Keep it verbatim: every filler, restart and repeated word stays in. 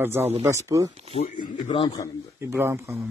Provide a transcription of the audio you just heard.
Qarcalı. Bəs bu? Bu İbrahim xanımdır. İbrahim xanım.